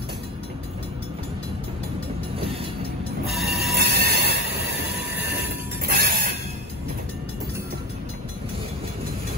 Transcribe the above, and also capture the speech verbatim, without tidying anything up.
(no speech)